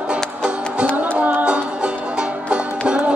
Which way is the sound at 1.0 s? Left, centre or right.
Right.